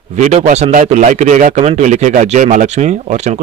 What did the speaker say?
Video पसंद आए तो लाइक करिएगा, कमेंट में लिखेगा जय मां लक्ष्मी और चैनल को।